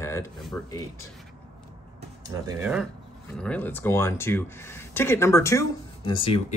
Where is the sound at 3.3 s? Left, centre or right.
Centre.